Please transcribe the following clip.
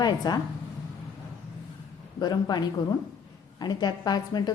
ठेवायचा गरम पाणी करून आणि त्यात 5 मिनटं.